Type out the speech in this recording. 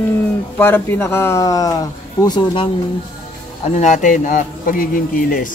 Parang pinaka puso ng ano natin at pagiging keyless.